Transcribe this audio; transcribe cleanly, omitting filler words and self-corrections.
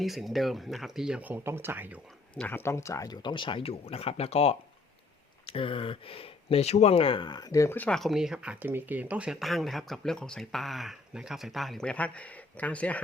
นี้สินเดิมนะครับที่ยังคงต้องจ่ายอยู่นะครับต้องจ่ายอยู่ต้องใช้อยู่นะครับ แล้วก็ ในช่วงเดือนพฤษภาคมนี้ครับอาจจะมีเกณฑ์ต้องเสียตังค์นะครับกับเรื่องของสายตานะครับสายตาหรือแม้กระทั่งการเสียหาย